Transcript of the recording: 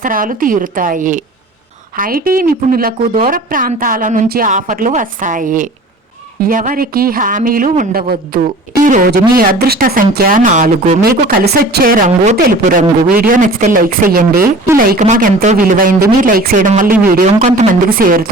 అవసరాలు తీరుతాయి. IT నిపుణులకు దూర ప్రాంతాల నుంచి ఆఫర్లు వస్తాయి. ఎవరికి హామీలు ఉండవద్దు. ఈ రోజు మీ అదృష్ట సంఖ్య 4. మీకు కలిసొచ్చే రంగు తెలుపు రంగు. వీడియో నచ్చితే లైక్ చేయండి. ఈ లైక్ మాకు ఎంతో విలువైంది. మీరు లైక్ చేయడం వల్ల ఈ వీడియో కొంతమందికి చేరుతుంది.